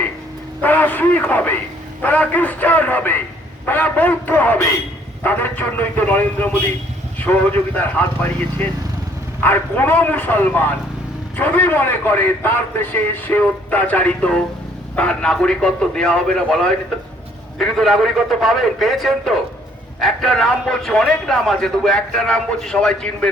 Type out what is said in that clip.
তারা শিখ হবে, তারা খ্রিস্টান হবে, তারা বৌদ্ধ হবে, তাদের জন্যই তো নরেন্দ্র মোদী সহযোগিতার হাত বাড়িয়েছেন। আর কোন মুসলমান যদি মনে করে তার দেশে সে অত্যাচারিত, তার নাগরিকত্ব দেওয়া হবে না, বলা হয়নি তো? তিনি তো নাগরিকত্ব পাবেন, পেয়েছেন তো। একটা নাম বলছি, অনেক নাম আছে, তবু একটা নাম বলছি, সবাই চিনবেন।